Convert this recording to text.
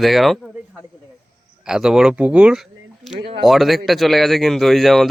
দেখে নাও, এত বড় পুকুর অর্ধেকটা চলে গেছে কিন্তু। ওই যে আমাদের।